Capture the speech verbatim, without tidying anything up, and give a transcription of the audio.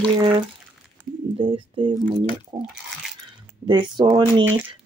De, de este muñeco de Sonic.